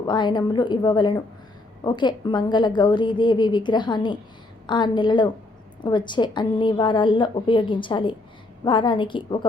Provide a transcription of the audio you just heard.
వాయనములు ఇవ్వవలెను. ఒకే మంగళ గౌరీదేవి విగ్రహాన్ని ఆ నెలలో వచ్చే అన్ని వారాల్లో ఉపయోగించాలి. వారానికి ఒక.